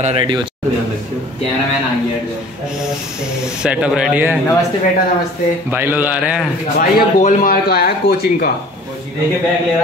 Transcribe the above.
Ready हो, cameraman आ गया, setup ready है। नमस्ते बेटा, नमस्ते। भाई लोग आ रहे हैं। भाई ये गोल मार का आया कोचिंग का। देखिए बैग ले।